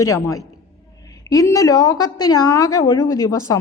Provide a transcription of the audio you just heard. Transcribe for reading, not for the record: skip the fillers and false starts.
മായി. ഇന്ന് ലോകത്തിനാകെ ഒഴിവു ദിവസം.